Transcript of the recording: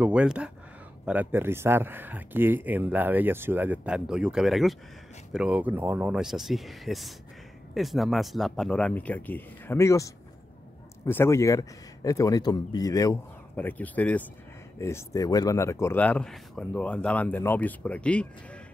Vuelta para aterrizar aquí en la bella ciudad de Tantoyuca, Veracruz. Pero no es así. Es nada más la panorámica aquí. Amigos, les hago llegar este bonito video para que ustedes vuelvan a recordar cuando andaban de novios por aquí.